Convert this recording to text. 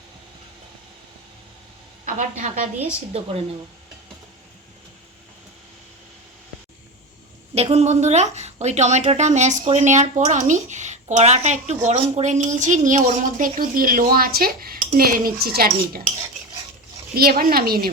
আবার ঢাকা দিয়ে সিদ্ধ করে নেব। দেখুন বন্ধুরা, ওই টমেটোটা ম্যাশ করে নেওয়ার পর আমি কড়াটা একটু গরম করে নিয়েছি, নিয়ে ওর মধ্যে একটু দিয়ে লো আছে নেড়ে নিচ্ছি চাটনিটা, দিয়ে এবার নামিয়ে নেব।